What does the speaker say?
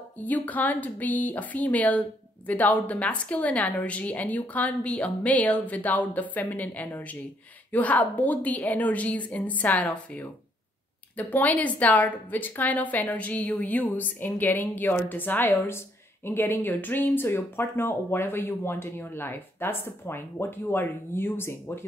You can't be a female without the masculine energy, and you can't be a male without the feminine energy. You have both the energies inside of you. The point is that which kind of energy you use in getting your desires, in getting your dreams or your partner or whatever you want in your life. That's the point, what you are using, what